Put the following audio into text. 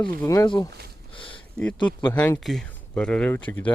Донизу. І тут легенький переривчик йде.